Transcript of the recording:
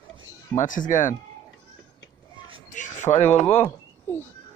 মারছিস কেন? সরি বলবো?